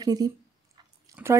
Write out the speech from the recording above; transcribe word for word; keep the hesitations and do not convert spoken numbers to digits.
रखनी थी। थोड़ा।